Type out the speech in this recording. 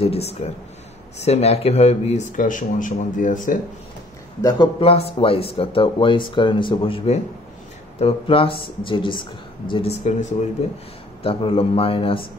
Z square. Same একইভাবে B square সমান সমান দিয়ে আছে, দেখো plus Y square, তা ওয়াই স্কোয়ারের নিচে বসবে, তারপর plus Z square, Z square নিচে বসবে, তারপর হলো মাইনাস।